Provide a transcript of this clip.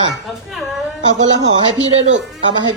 เอาคนละห่อให้พี่ด้วยลูก เอามาให้